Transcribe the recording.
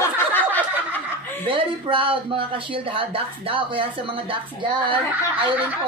Very proud mga ka-shield ha, ducks daw. Kaya sa mga ducks dyan, kayo rin po.